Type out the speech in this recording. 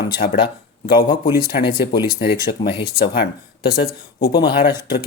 Chhabra, गावभाग police ठाण्याचे police निरीक्षक महेश चव्हाण तसंच उपमहाराष्ट्र.